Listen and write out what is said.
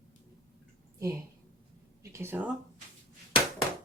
예, 이렇게 해서.